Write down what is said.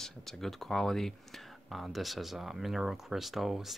It's a good quality. This is a mineral crystal.